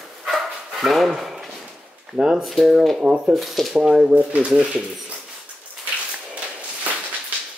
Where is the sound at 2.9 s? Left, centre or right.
Centre.